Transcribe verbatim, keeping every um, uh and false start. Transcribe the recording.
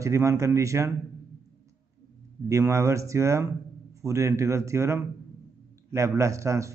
Riemann condition, De Moivre's theorem, Fourier integral theorem, Laplace transform.